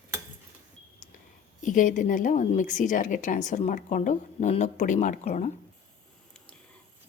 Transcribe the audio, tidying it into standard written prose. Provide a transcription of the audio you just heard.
ಈಗ ಇದನ್ನೆಲ್ಲ ಒಂದು ಮಿಕ್ಸಿ ಜಾರ್ಗೆ ಟ್ರಾನ್ಸ್ಫರ್ ಮಾಡಿಕೊಂಡು ನುಣ್ಣಗೆ ಪುಡಿ ಮಾಡ್ಕೊಳ್ಳೋಣ.